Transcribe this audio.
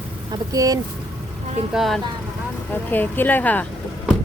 เอาไปกิน กินก่อน โอเค กินเลยค่ะ